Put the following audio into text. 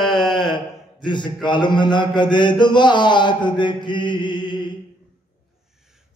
जिस कलम ना कदे दवात देखी।